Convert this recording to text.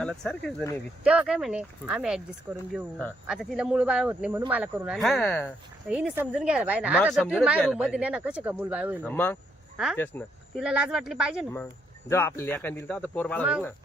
मला सारखे जणी बी. तेव्हा काय म्हणे, आम्ही ॲडजस्ट करून घेऊ. आता तिला मूळ बाळ होत नाही म्हणून मला करून आणलं. हिने समजून घ्यायला पाहिजे ना. आता जर तुम्ही मग समजूनच घ्यायला माझ्या रूम मध्ये नाही ना, कसे का मूल बाळ होईल? मग हा? तेच ना. तिला लाज वाटली पाहिजे ना. मग जेव्हा आपल्याला एखादी दिलं तर आता पोर बाळा होईल ना.